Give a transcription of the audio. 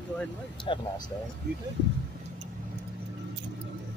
Go ahead and leave. Have a nice day. You too.